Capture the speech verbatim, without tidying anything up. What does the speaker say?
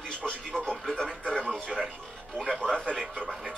Dispositivo completamente revolucionario, una coraza electromagnética.